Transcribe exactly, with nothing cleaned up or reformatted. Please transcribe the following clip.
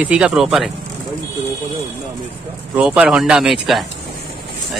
इसी का प्रॉपर है, भाई प्रॉपर है Honda amaze का, proper Honda amaze का है।